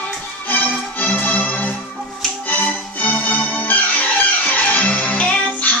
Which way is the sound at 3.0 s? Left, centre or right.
Left.